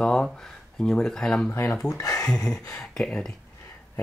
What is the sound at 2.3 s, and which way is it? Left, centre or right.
Speech, centre.